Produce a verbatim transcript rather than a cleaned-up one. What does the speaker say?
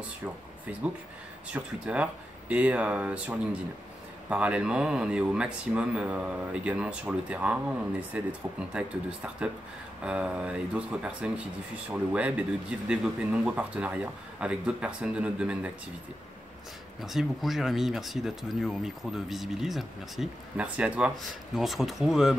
Sur Facebook, sur Twitter et euh, sur LinkedIn. Parallèlement, on est au maximum euh, également sur le terrain, on essaie d'être au contact de startups euh, et d'autres personnes qui diffusent sur le web et de développer de nombreux partenariats avec d'autres personnes de notre domaine d'activité. Merci beaucoup Jérémy, merci d'être venu au micro de Visibilise, merci. Merci à toi. Nous on se retrouve.